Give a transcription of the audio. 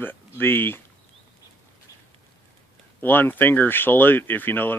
The one finger salute, if you know what